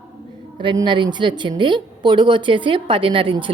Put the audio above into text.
2.5 ఇంచులు వచ్చింది. పొడుగు వచ్చేసి 10.5 ఇంచులు.